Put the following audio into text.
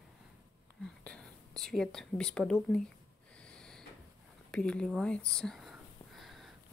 Вот. Цвет бесподобный, переливается.